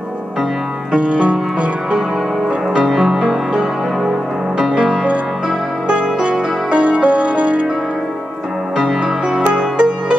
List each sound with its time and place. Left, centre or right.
0.9 s music: right
2.7 s music: centre
4.6 s music: centre
5.9 s music: right
8.7 s music: right